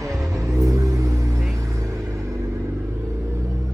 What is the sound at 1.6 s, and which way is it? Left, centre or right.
Vehicle, right.